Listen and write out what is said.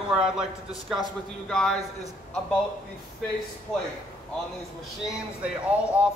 Where I'd like to discuss with you guys is about the faceplate on these machines. They all offer